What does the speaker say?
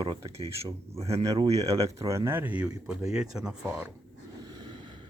Такий, що генерує електроенергію і подається на фару.